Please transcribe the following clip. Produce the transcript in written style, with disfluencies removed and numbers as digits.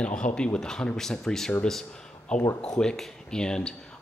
I'll help you with 100% free service. I'll work quick and